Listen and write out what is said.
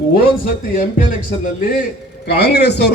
ಹೋದ್ ಸತಿ MP election ನಲ್ಲಿ ಕಾಂಗ್ರೆಸ್ ಅವರು.